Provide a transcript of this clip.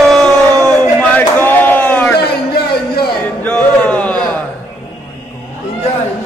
My God, enjoy.